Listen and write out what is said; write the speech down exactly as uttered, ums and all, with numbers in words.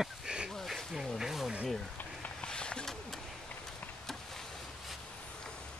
What's going on here?